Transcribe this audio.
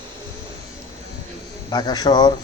ঢাকা শহর।